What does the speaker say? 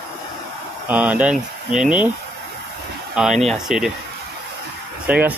Dan yang ni, ini hasil dia. Saya rasa.